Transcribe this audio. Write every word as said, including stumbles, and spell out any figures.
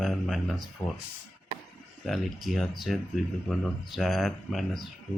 Minus four. তাহলে কি হচ্ছে? দুই দুগুণ চার, মাইনাস টু।